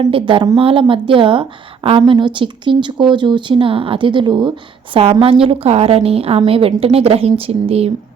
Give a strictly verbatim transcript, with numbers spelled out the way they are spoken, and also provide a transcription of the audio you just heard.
ధర్మాల మధ్య ఆమెను చిక్కించుకోజూచిన అతిథులు సామాన్యులు కారని ఆమె వెంటనే గ్రహించింది.